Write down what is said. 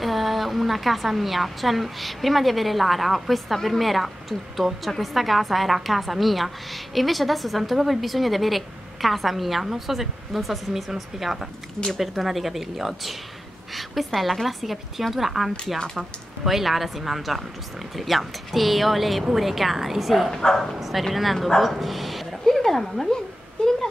Una casa mia, cioè prima di avere Lara questa per me era tutto, cioè questa casa era casa mia, e invece adesso sento proprio il bisogno di avere casa mia. Non so se mi sono spiegata. Dio perdonate i capelli oggi. Questa è la classica pettinatura anti-afa. Poi Lara si mangia giustamente le piante. Sì, ole pure cani, sì. Sto riprendendo, boh. Vieni dalla mamma, vieni, vieni in braccio.